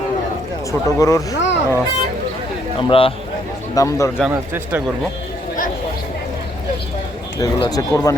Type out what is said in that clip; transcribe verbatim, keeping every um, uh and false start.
ছোট গরুর আহ, আমরা দাম দর জানার চেষ্টা করব, যেগুলো হচ্ছে কোরবানি।